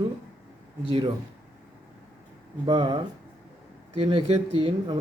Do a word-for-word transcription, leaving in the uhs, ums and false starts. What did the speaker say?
Zero বা তিন একে তিন।